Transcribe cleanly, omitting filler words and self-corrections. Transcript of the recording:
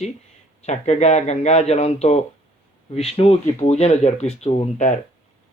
చక్కగా గంగాజలంతో విష్ణువుకి పూజలు జరిపిస్తూ ఉంటారు.